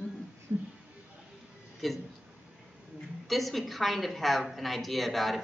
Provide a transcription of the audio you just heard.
Because this we kind of have an idea about.